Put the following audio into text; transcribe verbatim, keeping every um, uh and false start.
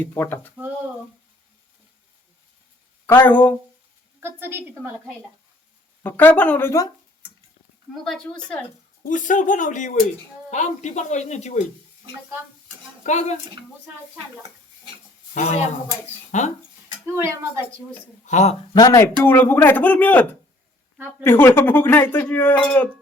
पोटात. हो. काय हो? कच्च देते तुम्हाला खायला. मग काय बनवलंय तू? मुगाची उसळ. उसळ बनवली वय? आमटी बनवायची नाही ती वय? नका. का ग? उसळ छान लागते. पिवळ्या मुगाची. हा. पिवळ्या मुगाची उसळ. हा, नाही नाही, पिवळं मूग नाही तर बरं मिळत. आपलं पिवळं मूग नाही तर मिळत.